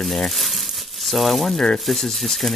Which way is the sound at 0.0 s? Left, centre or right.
Centre.